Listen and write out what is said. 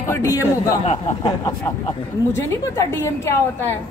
कोई डीएम होगा, मुझे नहीं पता डीएम क्या होता है।